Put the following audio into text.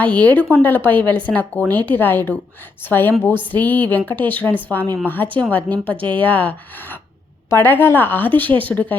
ఏడు కొండలపై వెలసిన కోనేటి రాయుడు స్వయంభూ శ్రీ వెంకటేశ్వరుని స్వామి మహత్యం వర్ణింపజేయ పడగల ఆదిశేషుడికై.